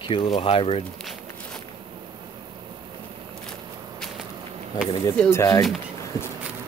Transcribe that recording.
Cute little hybrid. Not gonna get the tag.